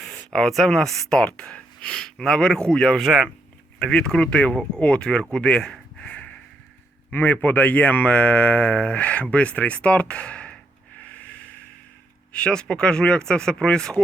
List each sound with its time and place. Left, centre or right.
0.0 s speech: centre
5.3 s a sound: centre
7.1 s speech: left